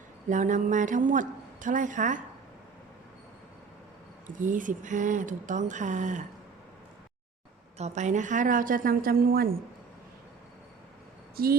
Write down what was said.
เรานำมาทั้งหมดเท่าไหร่คะ 25 ถูกต้องค่ะ ต่อไปนะคะเราจะนำจำนวน